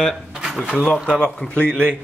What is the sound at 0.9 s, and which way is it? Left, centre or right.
Speech, centre.